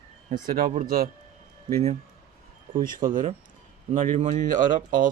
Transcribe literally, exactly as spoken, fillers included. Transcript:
Mesela burada benim kuluçkalarım. Bunlar limonili Arap.